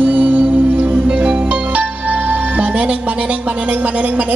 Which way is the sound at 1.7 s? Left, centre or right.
Right.